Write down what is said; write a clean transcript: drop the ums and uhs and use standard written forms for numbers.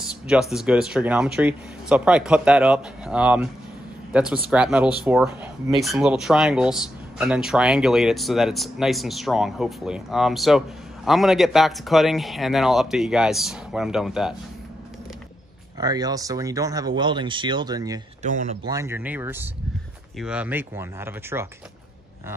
Just as good as trigonometry. So I'll probably cut that up. That's what scrap metal's for. Make some little triangles and then triangulate it so that it's nice and strong, hopefully. So I'm gonna get back to cutting and then I'll update you guys when I'm done with that. All right, y'all, so when you don't have a welding shield and you don't want to blind your neighbors, you make one out of a truck.